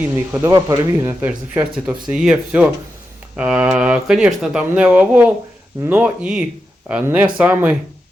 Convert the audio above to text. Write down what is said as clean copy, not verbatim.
Ходова перевірена, теж запчасті, то все є, все. Конечно, там не Ловол, но і не самий.